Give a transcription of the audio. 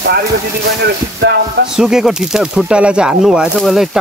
सुकेको ठुट्टालाई चाहिँ हान्नु भएछ उसले।